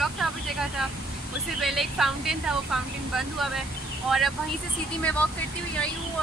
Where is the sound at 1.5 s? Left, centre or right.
Centre.